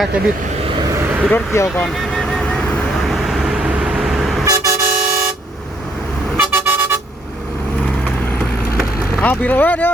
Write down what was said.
จะบิด รถเกี่ยวก่อน เอาบิดเลยเดี๋ยว